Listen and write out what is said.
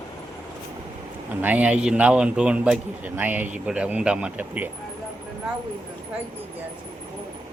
અને અહીંયા હજી નાવાનું ધોવાનું બાકી છે. અહીંયા હજી બધા ઊંડા માટે પડ્યા. આજ આપણે નાવું થાકી ગયા છીએ બહુ.